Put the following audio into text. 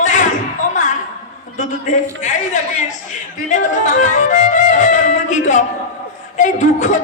ও মা, দুধ দে। এই দেখিস। তুই না বলো বাবা, তোর মুই কি কম এই দুঃখ।